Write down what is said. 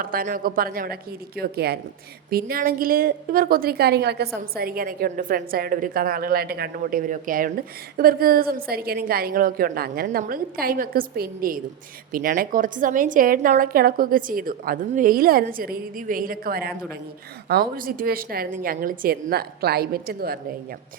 വർത്തമാനമൊക്കെ പറഞ്ഞ് അവിടെയൊക്കെ ഇരിക്കുകയൊക്കെ ആയിരുന്നു. പിന്നാണെങ്കിൽ ഇവർക്ക് ഒത്തിരി കാര്യങ്ങളൊക്കെ സംസാരിക്കാനൊക്കെ ഉണ്ട്. ഫ്രണ്ട്സായിട്ട് ഇവർക്ക് നാളുകളായിട്ട് കണ്ടുമുട്ടിയവരൊക്കെ ആയതുകൊണ്ട് ഇവർക്ക് സംസാരിക്കാനും കാര്യങ്ങളൊക്കെ ഉണ്ട്. അങ്ങനെ നമ്മൾ ടൈമൊക്കെ സ്പെൻഡ് ചെയ്തു. പിന്നാണെങ്കിൽ കുറച്ച് സമയം ചേട്ടൻ അവിടെ കിടക്കുകയൊക്കെ ചെയ്തു. അതും വെയിലായിരുന്നു, ചെറിയ രീതിയിൽ വെയിലൊക്കെ വരാൻ തുടങ്ങി. ആ ഒരു സിറ്റുവേഷനായിരുന്നു ഞങ്ങൾ ചെന്ന ക്ലൈമറ്റ് എന്ന് പറഞ്ഞു കഴിഞ്ഞാൽ.